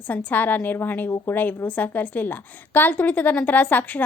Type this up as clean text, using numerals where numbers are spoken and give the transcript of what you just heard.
ಸಂಚಾರ ನಿರ್ವಹಣೆಗೂ ಕೂಡ ಇವರು ಸಹಕರಿಸಲಿಲ್ಲ. ಕಾಲ್ತುಳಿತದ ನಂತರ ಸಾಕ್ಷಿ.